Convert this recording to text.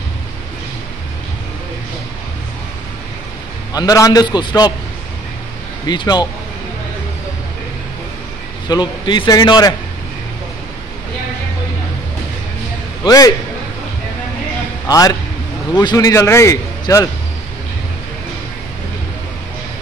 अंदर आन दे उसको, स्टॉप, बीच में आओ। चलो 30 सेकंड और है। ओए आर वुशु नहीं चल रही, चल।